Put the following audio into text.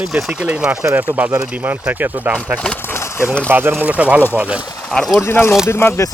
Basically এই মাছটার এত বাজারে ডিমান্ড থাকে, এত দাম থাকে এবং এর বাজার মূল্যটা ভালো পাওয়া যায়। আর অরিজিনাল নদীর মাছ।